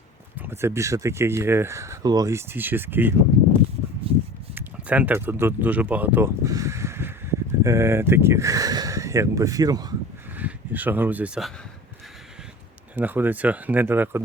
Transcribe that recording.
Це більше такий логістичний центр, тут дуже багато таких якби фірм, і що грузяться. Знаходиться недалеко.